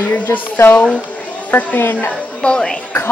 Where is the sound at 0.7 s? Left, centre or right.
Left.